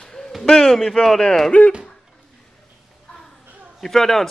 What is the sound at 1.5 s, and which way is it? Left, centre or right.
Speech, left.